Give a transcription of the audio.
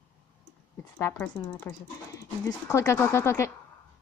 It's that person and that person. You just click, click, click, click, click it.